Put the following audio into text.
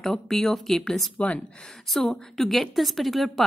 Of p of k plus 1. So to get this particular part,